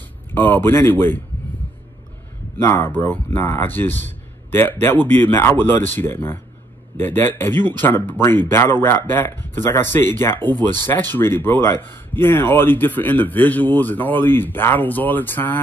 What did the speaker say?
But anyway, nah, bro. Nah, I just, that would be, man, I would love to see that, man. That if you trying to bring battle rap back, because like I said, it got oversaturated, bro. Like, yeah, all these different individuals and all these battles all the time.